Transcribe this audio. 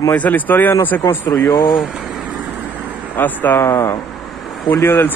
Como dice la historia, no se construyó hasta julio del